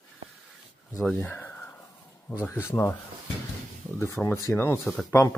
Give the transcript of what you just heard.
Ззаді захисна деформаційна, ну, це так пампер.